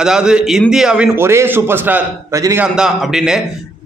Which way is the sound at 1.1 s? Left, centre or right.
Right.